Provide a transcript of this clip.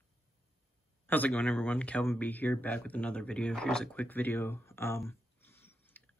How's it going, everyone? Calvin B here, back with another video. Here's a quick video.